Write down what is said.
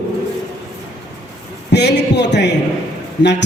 పేలిపోతాయి.